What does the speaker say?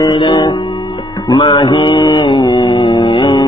Mahi.